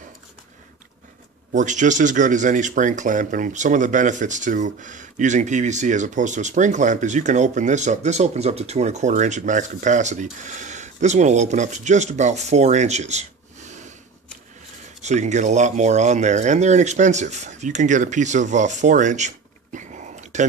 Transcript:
Works just as good as any spring clamp, and some of the benefits to using PVC as opposed to a spring clamp is you can open this up. This opens up to 2¼ inch at max capacity. This one will open up to just about 4 inches. So you can get a lot more on there, and they're inexpensive. If you can get a piece of 4 inch, 10